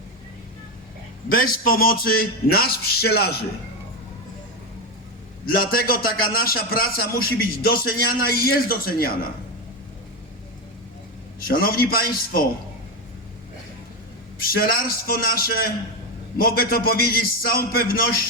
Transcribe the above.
Bez pomocy nas, pszczelarzy. Dlatego taka nasza praca musi być doceniana i jest doceniana. Szanowni Państwo, pszczelarstwo nasze, mogę to powiedzieć z całą pewnością,